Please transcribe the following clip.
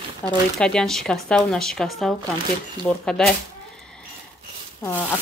Рӯй кардиян, шикаставу нашикаставу кампир бор карда.